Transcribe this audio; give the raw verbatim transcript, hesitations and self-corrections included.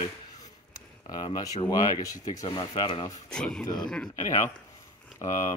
Uh, I'm not sure why. I guess she thinks I'm not fat enough. But uh, anyhow. Um,